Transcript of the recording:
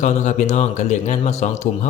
ก่าเนาะครับพี่น้อง ก็เลิกงานมา 2 ทุ่ม เฮา